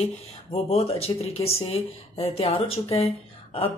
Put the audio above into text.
वो बहुत अच्छे तरीके से तैयार हो चुका है। अब।